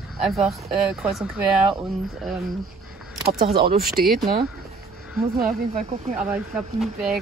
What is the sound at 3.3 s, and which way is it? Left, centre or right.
Speech, right.